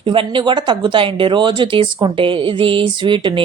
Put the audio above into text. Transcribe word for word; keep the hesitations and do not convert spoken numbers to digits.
ఇవన్నీ కూడా తగ్గుతాయండి రోజు తీసుకుంటే ఇది స్వీట్ని.